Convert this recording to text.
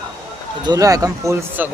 તો જોઈ લો, એકદમ ફૂલ.